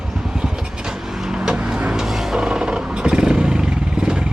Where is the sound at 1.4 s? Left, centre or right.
Right.